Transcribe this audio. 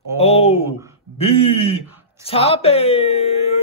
O B Topic.